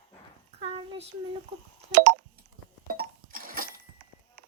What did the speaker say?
Kardeşim helikopter.